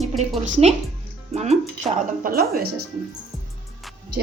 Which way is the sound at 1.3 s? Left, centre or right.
Right.